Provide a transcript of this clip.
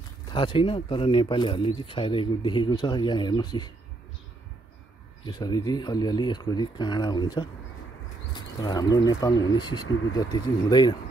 थाहा छैन, तर नेपालीहरूले चाहिँ खाइरहेको देखेको छ। यहाँ हेर्नुहोस्, यसरी चाहिँ अलिअलि यसको चाहिँ काँडा हुन्छ, तर हाम्रो नेपालमा हुने सिस्नुको जति चाहिँ हुँदैन।